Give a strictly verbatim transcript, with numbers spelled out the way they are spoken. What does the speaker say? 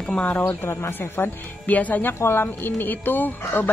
Kemarau di tempat Mas Seven. Biasanya kolam ini itu eh,